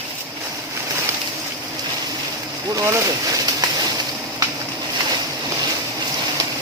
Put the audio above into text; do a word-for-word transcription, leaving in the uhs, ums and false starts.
Kun oolate.